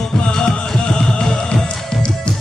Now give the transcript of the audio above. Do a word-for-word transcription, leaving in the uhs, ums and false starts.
Gopala.